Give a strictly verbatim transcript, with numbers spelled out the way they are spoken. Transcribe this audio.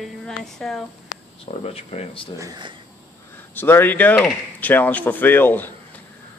Myself. Sorry about your pants, dude. So there you go. Challenge fulfilled.